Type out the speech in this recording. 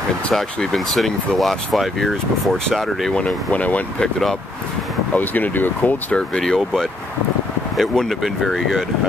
It's actually been sitting for the last 5 years before Saturday when I went and picked it up. I was going to do a cold start video, but it wouldn't have been very good.